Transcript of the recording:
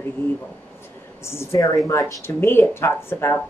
Evil. This is very much, to me, it talks about